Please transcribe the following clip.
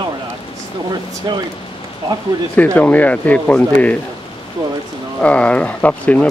Or not. It's still worth doing. Awkward ที่ตรงเนี้ยที่คนที่ Toilets and all. รับศีลไม่